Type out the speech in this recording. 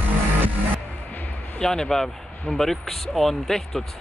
Jaanipäev number 1 on tehtud.